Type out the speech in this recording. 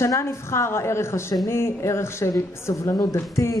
השנה נבחר הערך השני, ערך של סובלנות דתית.